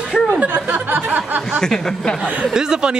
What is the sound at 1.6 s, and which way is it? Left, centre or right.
Speech, centre.